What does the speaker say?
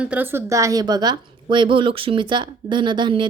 मंत्रसुद्धा आहे बघा, वैभव लक्ष्मीचा धनधान्य.